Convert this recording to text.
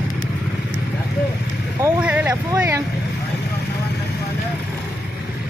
Oh, hele lek yang.